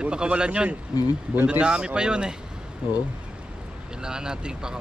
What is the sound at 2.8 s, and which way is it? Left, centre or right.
Speech, right.